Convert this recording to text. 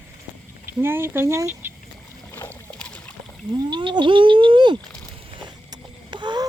ใหญ่ตัวใหญ่ โอ้โห ป๊า